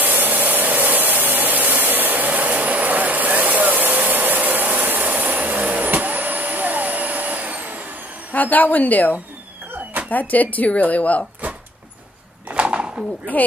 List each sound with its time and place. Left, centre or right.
0.0 s a sound: right
8.3 s speech: left
12.4 s bird: right